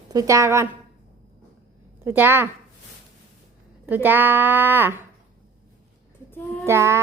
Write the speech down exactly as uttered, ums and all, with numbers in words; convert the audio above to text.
ทุจ้าก่อน ทุจ้า ทุจ้า จ้า.